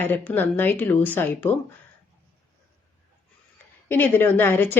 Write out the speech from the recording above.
അരപ്പ് നന്നായിട്ട് ലൂസായിപ്പോവും. ഇനി ഇതിനെ ഒന്ന്.